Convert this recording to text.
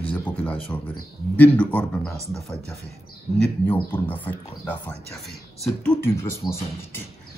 Population bi rek, bind ordonnance dafa jafe, nit ñëw pour nga faj ko dafa jafe, c'est toute une responsabilité.